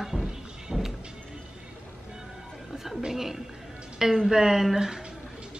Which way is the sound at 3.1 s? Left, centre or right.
Centre.